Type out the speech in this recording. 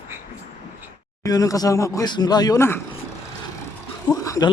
Yun ang kasama ko guys, ang layo na. Oh,